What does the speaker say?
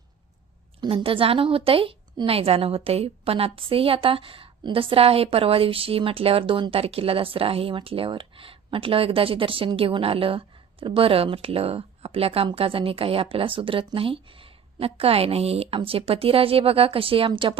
नंतर जाणं होतंय, नाही जाणं होतंय. पण आजचंही आता दसरा आहे परवा दिवशी म्हटल्यावर, 2 तारखेला दसरा आहे म्हटल्यावर म्हटलं एकदाचे दर्शन घेऊन आलं तर बरं म्हटलं. आपल्या कामकाजाने काही आपल्याला सुधरत नाही ना काय नाही. आमचे पतिराजे बघा कसे आमच्या.